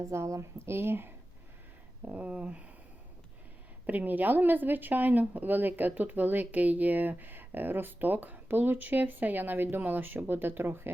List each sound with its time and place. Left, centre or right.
0.0 s speech: right
2.0 s speech: centre
3.8 s speech: right